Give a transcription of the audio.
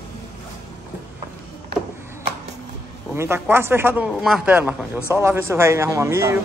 Por mim tá quase fechado o martelo, Marcão. Eu vou só lá ver se o velho me arruma mil.